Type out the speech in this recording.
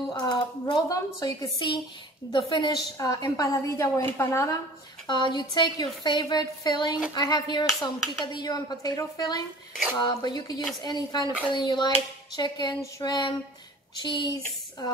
Roll them so you can see the finished empanadilla or empanada. You take your favorite filling. I have here some picadillo and potato filling, but you could use any kind of filling you like, chicken, shrimp, cheese.